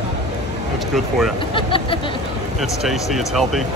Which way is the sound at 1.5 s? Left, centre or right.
Centre.